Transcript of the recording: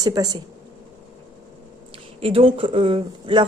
S'est passé. Et donc, la